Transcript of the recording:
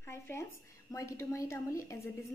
Hi friends, মই Gitumoni Tamuli, as a business.